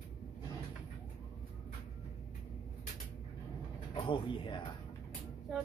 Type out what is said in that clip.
Oh yeah. So.